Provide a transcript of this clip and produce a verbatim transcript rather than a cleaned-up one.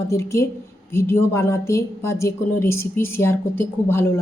আমাদেরকে ভিডিও বানাতে বা যে কোনো রেসিপি শেয়ার করতে খুব ভালো লাগে।